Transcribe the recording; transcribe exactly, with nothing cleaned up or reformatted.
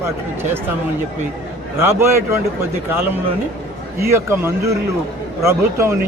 ఏర్పాట్లు చేస్తాము అని చెప్పి రాబోయేటువంటి కొద్ది కాలంలోని ఈ యొక్క మంజూరులు ప్రభుత్వం.